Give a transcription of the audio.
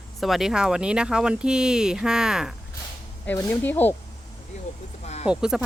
สวัสดีค่ะวันนี้นะคะวันที่5วันนี้วันที่6 ที่6พฤษภา 6 พฤษภา